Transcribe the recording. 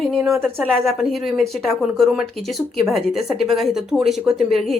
बहिणीनो, तर चला आज आपण हिरवी मिरची टाकून करू मटकीची सुकी भाजी. त्यासाठी बघा इथं थोडीशी कोथिंबीर घ्यायची.